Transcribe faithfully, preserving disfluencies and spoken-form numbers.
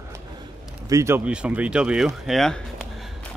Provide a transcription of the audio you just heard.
V W's from V W here.